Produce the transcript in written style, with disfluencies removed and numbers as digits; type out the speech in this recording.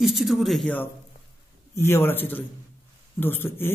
इस चित्र को देखिए आप, ये वाला चित्र दोस्तों।